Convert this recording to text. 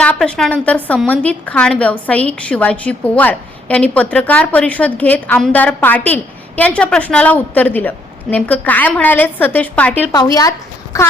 या प्रश्नानंतर संबंधित खाण व्यावसायिक शिवाजी पोवार यांनी पत्रकार परिषद घेत आमदार पाटील यांच्या प्रश्नाला उत्तर दिलं. नेमकं काय म्हणाले सतेज पाटील, पाहूयात. खाण.